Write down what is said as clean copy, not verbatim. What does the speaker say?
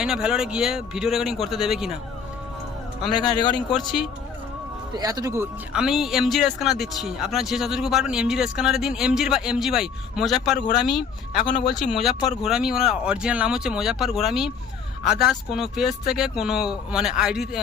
না ভেলোরে গিয়ে ভিডিও রেকর্ডিং করতে দেবে কি না। আমরা এখানে রেকর্ডিং করছি। তো এতটুকু আমি এমজির স্ক্যানার দিচ্ছি, আপনারা যে যতটুকু পারবেন এমজির স্ক্যানারে দিন। এমজির বা এমজি ভাই মোজাফফর ঘোরামি, এখনও বলছি মোজাফফর ঘোরামি, ওনার অরিজিনাল নাম হচ্ছে মোজাফফর ঘোরামি। আদার্স কোনো পেজ থেকে কোনো মানে আইডি।